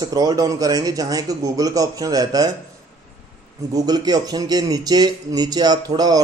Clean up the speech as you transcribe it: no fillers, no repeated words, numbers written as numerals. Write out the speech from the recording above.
Scroll down करेंगे, जहां एक गूगल का ऑप्शन रहता है। गूगल के ऑप्शन के नीचे नीचे आप थोड़ा और।